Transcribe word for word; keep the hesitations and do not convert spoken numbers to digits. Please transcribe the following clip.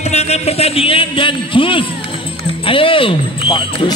Menangkan pertandingan dan jus. Ayo. Pak Jus.